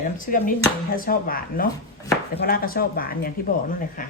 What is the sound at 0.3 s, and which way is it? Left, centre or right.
Speech, left.